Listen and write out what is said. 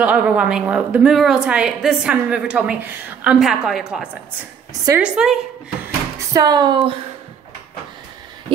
Overwhelming. Well, the mover will tell you, this time the mover told me, unpack all your closets. Seriously? So,